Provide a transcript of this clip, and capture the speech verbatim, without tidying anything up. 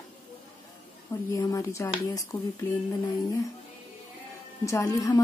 और ये हमारी जाली है, इसको भी प्लेन बनाएंगे। जाली हमारी।